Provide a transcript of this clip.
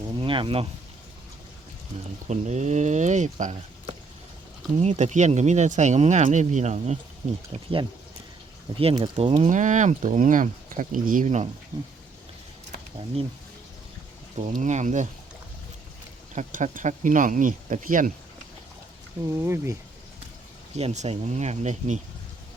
งามเนาะ คนเอ้ย ปลา นี่ตะเพียนก็มีแต่ใส่งามๆ เด้พี่น้องเอ้ย นี่ตะเพียน ตะเพียนก็ตัวงามๆ ตัวงามๆ คักอีหลีพี่น้อง ปลานิล ตัวงามเด้อ คักคักคักพี่น้อง นี่ตะเพียน โอ้ยพี่ เพียนใส่งามๆ เลยนี่